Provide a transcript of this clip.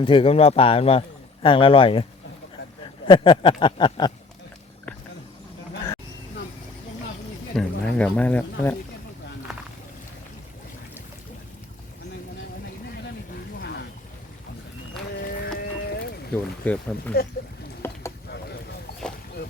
ถือกันว่าป่ามันว่าห้างละ100นะ มาแล้วมาแล้วมาแล้ว โยนเกือบครับ